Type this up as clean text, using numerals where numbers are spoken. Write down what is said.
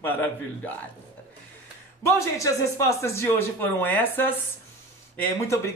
Maravilhosa. Bom, gente, as respostas de hoje foram essas. Muito obrigado.